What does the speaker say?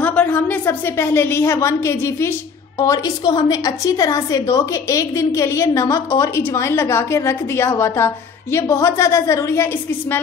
यहाँ पर हमने सबसे पहले ली है 1 kg fish और इसको हमने अच्छी तरह से धो के एक दिन के लिए नमक और अजवाइन लगा के रख दिया हुआ था। ये बहुत ज़्यादा ज़रूरी है, इसकी स्मेल।